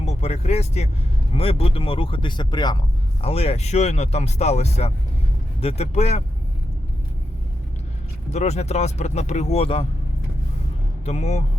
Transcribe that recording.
Перехресті ми будемо рухатися прямо. Але щойно там сталося ДТП, дорожньо-транспортна пригода, тому